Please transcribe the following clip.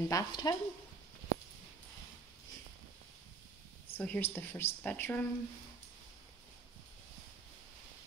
Bathtub. So here's the first bedroom.